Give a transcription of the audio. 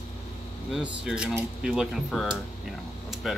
This, you're gonna be looking for, you know, a better.